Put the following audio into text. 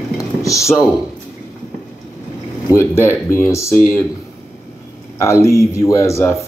So, with that being said, I leave you as I